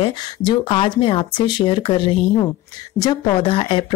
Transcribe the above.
जो आज मैं आपसे शेयर कर रही हूँ। जब पौधा।